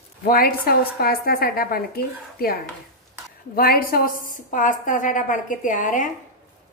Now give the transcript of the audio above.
White sauce pasta ساڈا بن کے تیار ہے۔ White sauce pasta ساڈا بن کے تیار ہے۔